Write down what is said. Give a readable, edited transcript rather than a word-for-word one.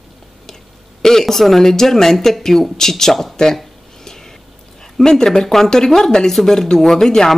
E sono leggermente più cicciotte. Mentre per quanto riguarda le Superduo, vediamo